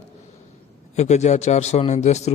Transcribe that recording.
1410.